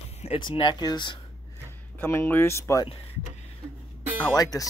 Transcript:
Its neck is coming loose, but I like the